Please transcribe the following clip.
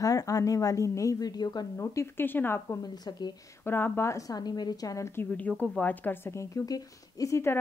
हर आने वाली नई वीडियो का नोटिफिकेशन आपको मिल सके और आप बआसानी मेरे चैनल की वीडियो को वॉच कर सकें, क्योंकि इसी तरह।